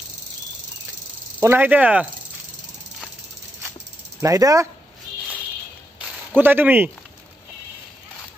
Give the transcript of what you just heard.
ও নাহিদা, নাহিদা কোথায় তুমি?